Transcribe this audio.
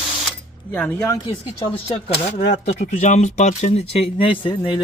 Yani yan keski çalışacak kadar veyahut da tutacağımız parça şey neyse, neyle.